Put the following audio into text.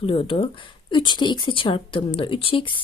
Oluyordu. 3 ile x'i çarptığımda 3x.